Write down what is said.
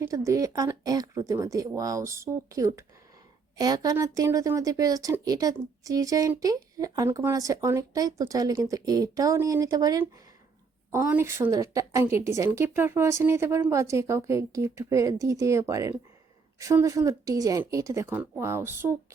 এটা 2 আনা 1 রতির মধ্যে, wow so cute. 1 আনা 3 রতির মধ্যে পেয়ে যাচ্ছেন। এটা ডিজাইনটি আনকমন আছে অনেকটাই, তো চাইলে কিন্তু এটাও নিয়ে নিতে পারেন। অনেক সুন্দর একটা আংটির ডিজাইন, গিফট পারপাসে নিতে পারেন বা যে কাউকে গিফট দিতেও পারেন। সুন্দর সুন্দর ডিজাইন। এটা দেখুন, ওয়াও সো।